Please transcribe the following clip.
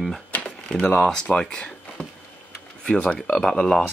In the last, like, feels like about the last